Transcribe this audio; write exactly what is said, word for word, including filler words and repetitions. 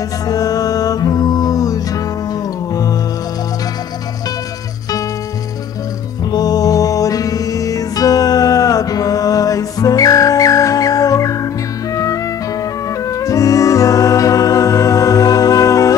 A luz no ar, flores, água e céu, dia.